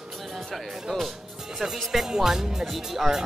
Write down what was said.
Siya, eto. It's a V-Spec 1 na GTR.